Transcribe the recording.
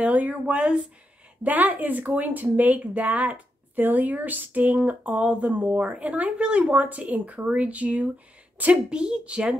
Failure was, that is going to make that failure sting all the more. And I really want to encourage you to be gentle.